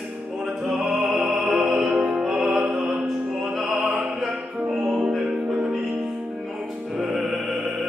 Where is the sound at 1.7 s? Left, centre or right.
Centre.